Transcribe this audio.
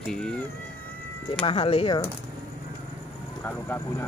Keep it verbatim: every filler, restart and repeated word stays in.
Di Cek mahal ya. Kalau nggak punya.